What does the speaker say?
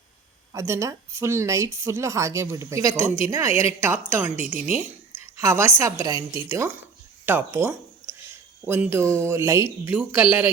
ಅದನ್ನು full night full ಹಾಗೆ ಬಿಡಬೇಕು. ಇವತ್ತೊಂದು ದಿನ ಎರಡು ಟಾಪ್ ತೊಗೊಂಡಿದ್ದೀನಿ. ಹವಾಸ ಬ್ರ್ಯಾಂಡಿದು ಟಾಪು. ಒಂದು light blue colour.